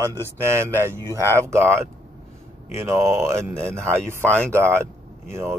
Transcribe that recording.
Understand that you have God, you know, and how you find God. You know,